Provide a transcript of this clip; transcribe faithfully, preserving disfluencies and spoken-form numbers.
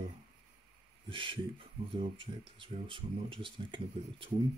The shape of the object as well, so I'm not just thinking about the tone.